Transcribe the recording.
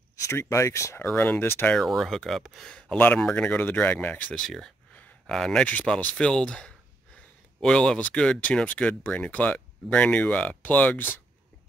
Street bikes are running this tire or a hookup. A lot of them are going to go to the DragMax this year. Nitrous bottles filled, oil levels good, tune-up's good, brand new plugs.